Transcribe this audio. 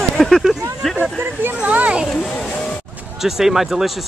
It's going to be in line. Just ate my delicious